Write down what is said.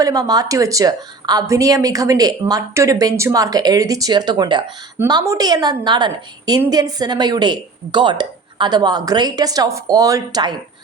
മാറ്റിവെച്ച് അഭിനയ മികവിന്റെ മറ്റൊരു ബെഞ്ച് മാർക്ക് എഴുതി ചേർത്തുകൊണ്ട് മമ്മൂട്ടി എന്ന നടൻ ഇന്ത്യൻ സിനിമയുടെ ഗോഡ് അഥവാ greatest of all time.